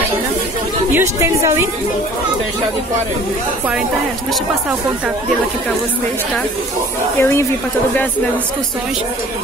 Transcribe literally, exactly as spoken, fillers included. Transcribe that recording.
E os tênis ali? O tênis tá de quarenta. quarenta reais. Deixa eu passar o contato dele aqui pra vocês, tá? Ele envia pra todo o Brasil nas discussões.